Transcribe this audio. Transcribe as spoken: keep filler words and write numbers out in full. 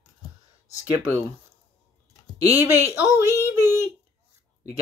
Skiploom. Eevee! Oh, Eevee! We got.